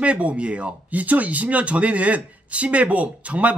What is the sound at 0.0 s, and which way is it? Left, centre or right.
Speech, right.